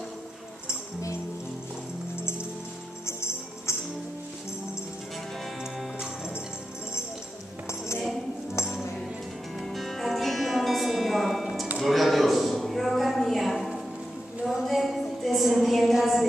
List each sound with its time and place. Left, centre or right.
0.7 s music: left
3.1 s music: left
9.6 s music: centre
11.8 s a sound: centre
14.6 s music: centre